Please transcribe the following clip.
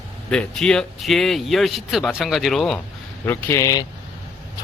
네, 뒤에 2열 시트 마찬가지로 이렇게.